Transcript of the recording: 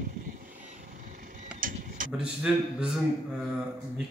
Біріншіден, біздің.